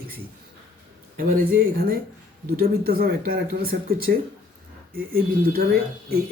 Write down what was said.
লিখছি। এবার এই যে এখানে দুটো বৃত্তচাপ একটা আর একটা ছেদ করছে, এই বিন্দুটারে।